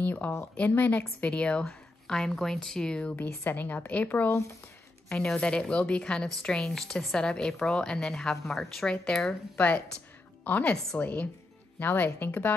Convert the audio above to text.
You all in my next video. I'm going to be setting up April. I know that it will be kind of strange to set up April and then have March right there, but honestly, now that I think about